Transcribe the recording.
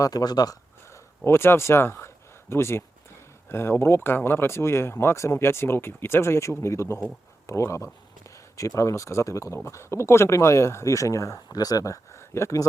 Ваш дах. Оця вся, друзі, обробка, вона працює максимум 5-7 років. І це вже я чув не від одного прораба. Чи, правильно сказати, виконроба. Тому кожен приймає рішення для себе, як він.